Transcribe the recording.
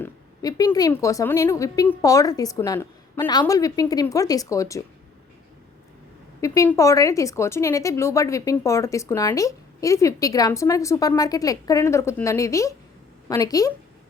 Whipping cream కోసము నేను whipping powder తీసుకున్నాను. మన అమూల్ విప్పింగ్ క్రీమ్ కూడా తీసుకోవచ్చు, విప్పింగ్ పౌడర్ అయినా తీసుకోవచ్చు. నేనైతే blue bird whipping powder తీసుకున్నాను అండి. ఇది 50 గ్రామ్స్. మనకి సూపర్ మార్కెట్లో ఎక్కడైనా దొరుకుతుందండి ఇది మనకి.